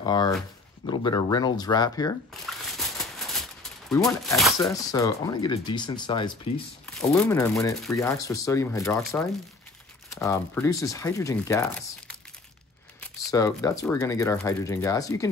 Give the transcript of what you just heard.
Our little bit of Reynolds wrap here. We want excess, so I'm gonna get a decent sized piece. Aluminum, when it reacts with sodium hydroxide, produces hydrogen gas. So that's where we're gonna get our hydrogen gas. You can